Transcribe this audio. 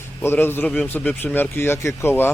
Od razu zrobiłem sobie przymiarki, jakie koła.